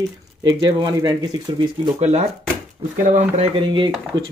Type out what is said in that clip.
एक जय भवानी ब्रांड की 6 रुपीज़ की लोकल लार। उसके अलावा हम ट्राई करेंगे कुछ।